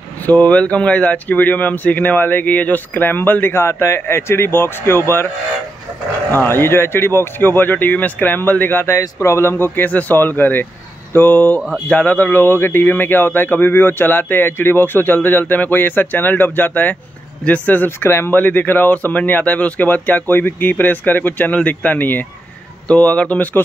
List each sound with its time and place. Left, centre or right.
0.3 s a man's voice: centre
6.3 s a man's voice: left